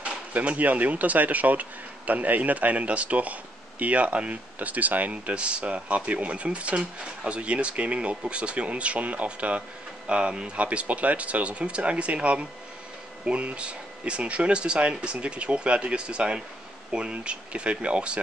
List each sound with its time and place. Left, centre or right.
0.0 s speech: right